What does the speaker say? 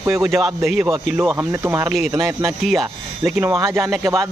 एगो जवाबदेही होगा कि लो हमने तुम्हारे लिए इतना इतना किया, लेकिन वहाँ जाने के बाद।